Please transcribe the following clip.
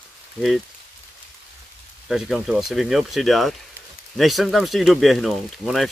Hit. Tak říkám, to asi bych měl přidat. Než jsem tam stihl doběhnout, ona je.